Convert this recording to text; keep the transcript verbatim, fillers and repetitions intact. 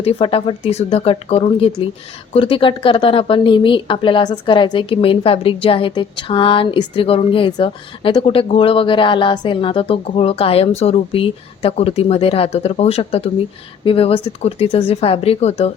ती फटाफट तीसुद्धा कट करून घेतली. कुर्ती कट करताना पण नेहमी आपल्याला असंच करायचं आहे की मेन फॅब्रिक जे आहे ते छान इस्त्री करून घ्यायचं, नाही तर कुठे घोळ वगैरे आला असेल ना, तर तो घोळ कायमस्वरूपी त्या कुर्तीमध्ये राहतो. तर पाहू शकता तुम्ही, मी व्यवस्थित कुर्तीचं जे फॅब्रिक होतं.